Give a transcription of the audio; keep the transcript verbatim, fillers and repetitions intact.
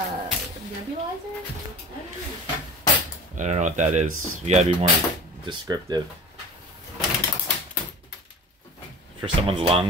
Nebulizer? I don't know. I don't know what that is. You gotta be more descriptive. For someone's lungs.